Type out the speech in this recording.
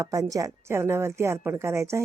बाप्पांच्या चरणावरती अर्पण करायचा आहे.